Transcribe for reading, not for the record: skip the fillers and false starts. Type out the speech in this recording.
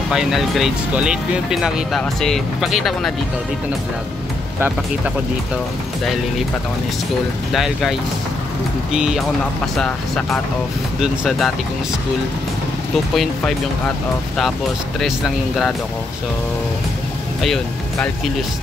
Final grades ko. Late ko yung pinakita kasi pakita ko na dito na vlog. Papakita ko dito dahil lilipat ako ng school. Dahil guys, hindi ako nakapasa sa cut-off dun sa dati kong school. 2.5 yung cut-off, tapos 3 lang yung grado ko. So, ayun, calculus.